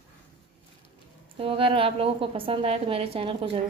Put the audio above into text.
तो अगर आप लोगों को पसंद आए तो मेरे चैनल को ज़रूर।